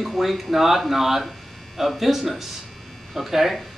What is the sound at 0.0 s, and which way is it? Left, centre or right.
Speech, centre.